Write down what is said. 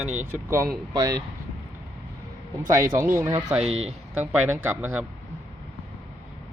นี่ชุดกรองไป ผมใส่สองลูกนะครับ ใส่ทั้งไปทั้งกลับนะครับ